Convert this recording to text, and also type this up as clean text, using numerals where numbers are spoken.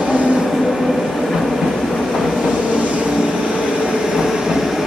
(no speech)